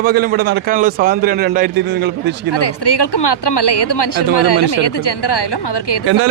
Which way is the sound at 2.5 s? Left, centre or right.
Left.